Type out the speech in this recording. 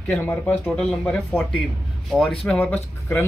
कि हमारे पास total number है 14 और इसमें हमारे पास